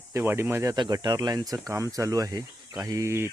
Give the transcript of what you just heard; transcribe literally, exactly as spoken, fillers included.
ते वाडीमध्ये आता गटार लाईनचं काम चालू आहे. काही.